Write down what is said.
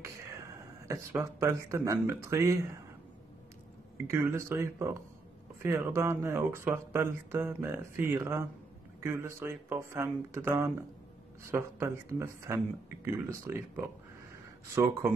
Et svart belte, men med tre gule striper. Fjerde dan er òg svart belte med fire gule striper. Femte dan svart belte med fem gule striper. Så kommer.